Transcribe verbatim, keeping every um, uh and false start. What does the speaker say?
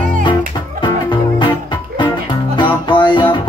Kapaya.